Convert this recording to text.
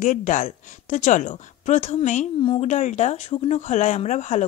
মুগের ডাল। তো চলো প্রথমেই মুগ ডালটা শুকনো খোলায় আমরা ভালো।